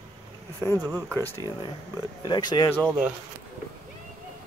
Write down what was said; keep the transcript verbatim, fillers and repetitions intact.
The fan's a little crusty in there, but it actually has all the